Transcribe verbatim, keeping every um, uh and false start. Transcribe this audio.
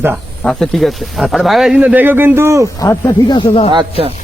যা। আচ্ছা ঠিক আছে। আরে ভাই ভাই দেখো কিন্তু। আচ্ছা ঠিক আছে, যা। আচ্ছা।